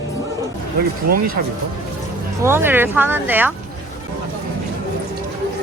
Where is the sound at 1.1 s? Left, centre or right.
Right.